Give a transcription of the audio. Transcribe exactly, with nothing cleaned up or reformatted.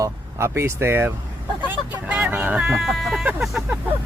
Happy Easter. Thank you very much.